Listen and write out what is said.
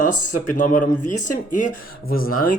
У нас під номером 8, і ви знаєте.